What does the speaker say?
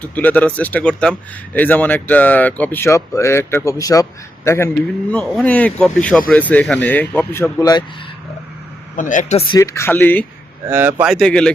তুলে ধরার চেষ্টা করতাম। এই যেমন একটা কফি শপ, দেখেন বিভিন্ন অনেক কফি শপ রয়েছে এখানে। এই কফি শপগুলায় মানে একটা সিট খালি পাইতে গেলে।